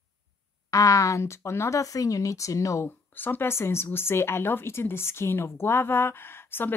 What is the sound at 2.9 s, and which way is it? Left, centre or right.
Speech, left.